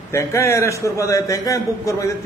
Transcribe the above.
तांकांय अरेस्ट करपा जाय, तांकांय बूक करपाक जाय.